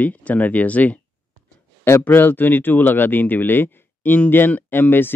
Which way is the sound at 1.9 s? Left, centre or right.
Left.